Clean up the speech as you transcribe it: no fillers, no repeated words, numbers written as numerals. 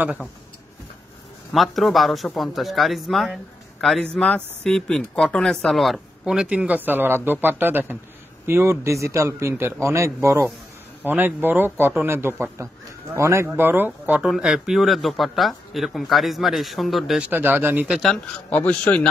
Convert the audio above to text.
দেখো, মাত্র 1250। Charisma C print কটনের সালোয়ার, 2.75 গজ সালোয়ার। আর দোপাট্টা দেখেন পিওর ডিজিটাল প্রিন্টের, অনেক বড়, অনেক বড় কটনের দোপাট্টা, অনেক বড় কটন পিওরের দোপাট্টা। এরকম কারিজমার এই সুন্দর ড্রেসটা যারা যা নিতে চান অবশ্যই।